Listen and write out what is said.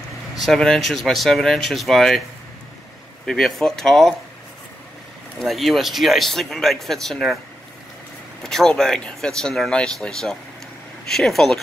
7 inches by 7 inches by maybe a foot tall. And that USGI sleeping bag fits in there. Patrol bag fits in there nicely, so shameful the